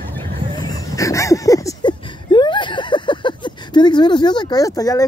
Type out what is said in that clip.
Tiene que subir los pies a caer hasta allá lejos.